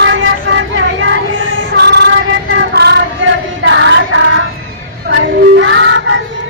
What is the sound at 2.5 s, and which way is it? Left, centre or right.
Child singing, right.